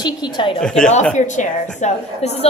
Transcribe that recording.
Cheeky title, Get Off Your Chair. So this is